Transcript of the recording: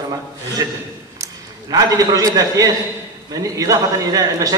جدا. نعدي les projets de l'AFTF، اضافه إلى المشاريع.